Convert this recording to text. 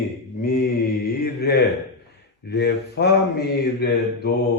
Mi, re. Re, fa, mi, re, do.